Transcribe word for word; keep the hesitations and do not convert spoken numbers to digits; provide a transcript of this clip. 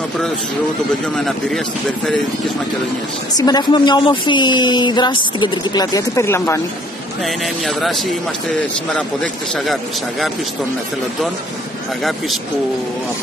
Ο πρόεδρος του Συλλόγου των Παιδιών με Αναπηρία στην Περιφέρεια Δυτικής Μακεδονίας. Σήμερα έχουμε μια όμορφη δράση στην Κεντρική Πλατεία. Τι περιλαμβάνει; Ναι, είναι μια δράση. Είμαστε σήμερα αποδέκτες αγάπης. Αγάπης των εθελοντών, αγάπης που